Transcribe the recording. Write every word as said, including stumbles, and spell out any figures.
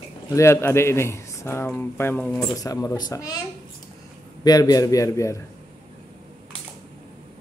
Lihat adik ini sampai merusak-merusak. Biar, biar, biar, biar.